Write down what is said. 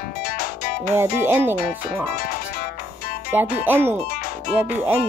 Yeah, the ending is locked. Yeah, the ending.